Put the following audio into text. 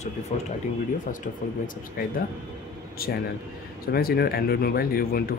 So before starting video, first of all, go and subscribe the channel. So friends, in your Android mobile, you want to